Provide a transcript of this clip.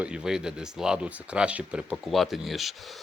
І вийде десь з ладу. Це краще перепакувати, ніж.